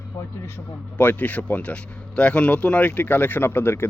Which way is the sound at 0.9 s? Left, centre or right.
Left.